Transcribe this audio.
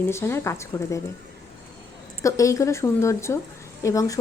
কাজ করে দেবে। তো এইগুলো সৌন্দর্য এবং।